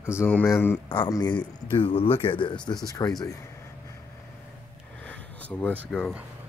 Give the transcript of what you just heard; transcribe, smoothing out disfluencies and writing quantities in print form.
Zoom in. I mean, dude, look at this. This is crazy. So let's go.